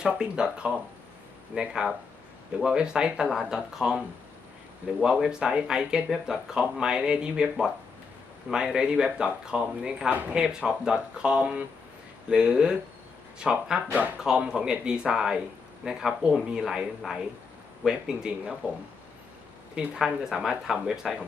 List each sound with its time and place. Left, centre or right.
0.0 s speech: centre
10.1 s speech: right
10.3 s speech: centre
19.7 s speech: centre